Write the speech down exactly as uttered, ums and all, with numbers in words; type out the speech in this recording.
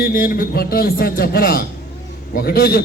నేను మీకు పట్టాలు ఇస్తాను చెప్పరా, ఒకటే.